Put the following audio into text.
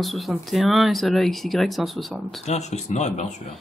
161 et celle-là XY 160. Ah, je crois que c'est noir et blanc celui-là.